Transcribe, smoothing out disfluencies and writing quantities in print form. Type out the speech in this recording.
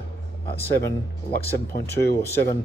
7, like 7.2 or 7.